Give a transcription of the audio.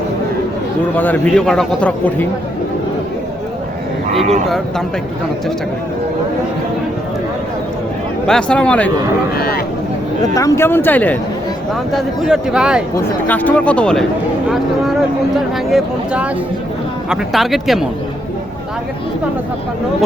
গরুর বাজারে ভিডিও করাটা কতটা কঠিন। এই গরুটার দামটা একটু জানার চেষ্টা করি। ভাই, আসসালামু আলাইকুম। এটার দাম কেমন চাইলেন? দাম চাচ্ছি 65 ভাই। 65। কাস্টমার কত বলে? কাস্টমার ওই 50 ভাঙে 50। আপনার টার্গেট কেমন? টার্গেট 55 56।